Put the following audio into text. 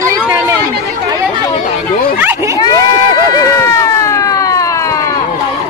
Namin. Tago. Yeah!